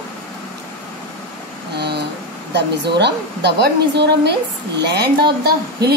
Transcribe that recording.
The Mizoram. The word Mizoram means land of the hilly.